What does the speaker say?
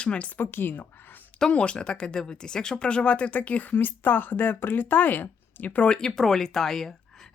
Менш спокійно, то можна таке дивитись. Якщо проживати в таких містах, де прилітає і пролітає.